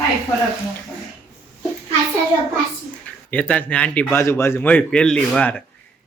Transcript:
કાંઈ ફરક ન પડે. હેતાંશને આંટી બાજુ બાજુ મળી પહેલી વાર.